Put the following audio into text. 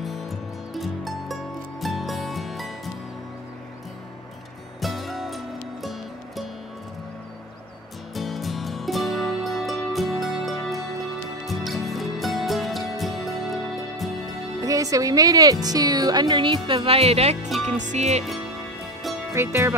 Okay, so we made it to underneath the viaduct. You can see it right there.